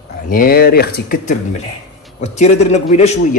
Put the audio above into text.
ناري أختي كتر الملح، والتيرة درنا قبيلة شوية.